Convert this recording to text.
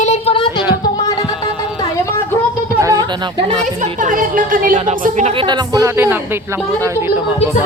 Hiling po natin yung pong mga nakatatanda, yung mga grupo po, no, Nakita na po na nais natin dito magpahayag ng kanilang pong suporta Pinakita lang po natin, update lang po tayo dito, mga lumapit sa